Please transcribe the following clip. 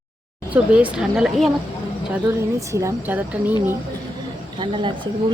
তো বেশ ঠান্ডা লাগে। আমার চাদর এনেছিলাম, চাদরটা নিয়ে নি, ঠান্ডা লাগছে।